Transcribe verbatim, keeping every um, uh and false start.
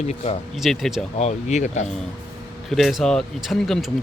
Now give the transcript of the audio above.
보니까 이제 되죠. 어, 이해가 딱. 어, 그래서 이 천금 종.